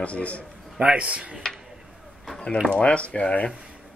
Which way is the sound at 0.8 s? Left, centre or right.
Right.